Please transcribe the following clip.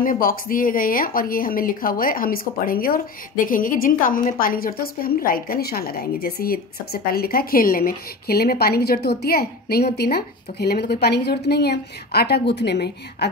हमें बॉक्स दिए गए हैं और ये हमें लिखा हुआ है, हम इसको पढ़ेंगे और देखेंगे कि जिन कामों में पानी की जरूरत है उस पर हम राइट का निशान लगाएंगे। जैसे ये सबसे पहले लिखा है खेलने में, खेलने में पानी की जरूरत होती है? नहीं होती ना, तो खेलने में तो कोई पानी की जरूरत नहीं है। आटा गूंथने में,